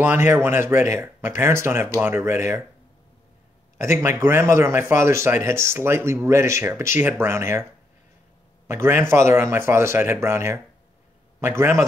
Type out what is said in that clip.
Blonde hair, one has red hair. My parents don't have blonde or red hair. I think my grandmother on my father's side had slightly reddish hair, but she had brown hair. My grandfather on my father's side had brown hair. My grandmother